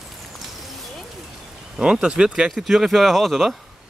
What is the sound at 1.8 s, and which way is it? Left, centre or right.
Speech, centre.